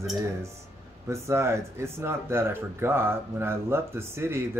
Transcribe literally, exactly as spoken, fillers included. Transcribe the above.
It is. Besides, it's not that I forgot. When I left the city,